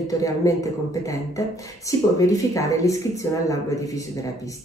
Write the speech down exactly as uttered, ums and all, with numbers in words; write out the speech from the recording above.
Territorialmente competente si può verificare l'iscrizione all'albo dei fisioterapisti.